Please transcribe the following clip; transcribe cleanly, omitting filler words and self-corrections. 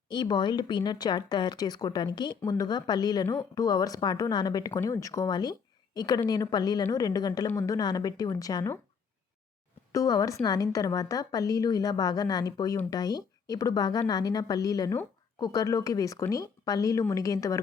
ఈ boiled peanut chat తయారు చేసుకోవటానికి ముందుగా పల్లీలను 2 అవర్స్ పాటు నానబెట్టుకొని ఉంచుకోవాలి. ఇక్కడ నేను పల్లీలను 2 గంటల ముందు నానబెట్టి ఉంచాను. 2 అవర్స్ నానిన తర్వాత పల్లీలు ఇలా బాగా నానిపోయి ఉంటాయి. ఇప్పుడు బాగా నానిన పల్లీలను కుక్కర్లోకి వేసుకొని పల్లీలు మునిగేంత వరకు.